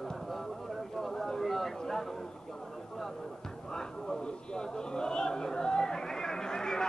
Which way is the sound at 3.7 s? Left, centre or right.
Centre.